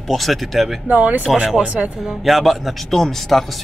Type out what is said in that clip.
Posveti tebi. Da, oni se baš To ne volim. posvete, da. Znači, to mi se tako.